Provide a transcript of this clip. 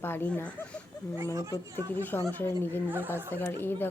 পারি না, মানে প্রত্যেকেরই সংসারে নিজের নিজের কাজ থাকে। আর এই দেখো।